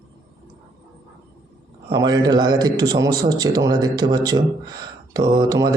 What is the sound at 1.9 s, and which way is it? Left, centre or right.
A man's voice, centre.